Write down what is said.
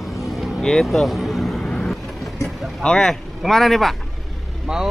Gitu. Oke, kemana nih Pak? Mau.